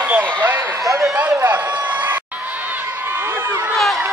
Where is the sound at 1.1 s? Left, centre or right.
Right.